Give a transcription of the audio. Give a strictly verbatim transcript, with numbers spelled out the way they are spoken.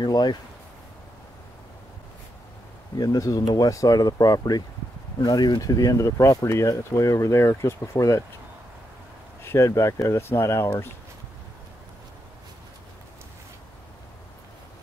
Your life. Again, this is on the west side of the property. We're not even to the end of the property yet. It's way over there, just before that shed back there. That's not ours.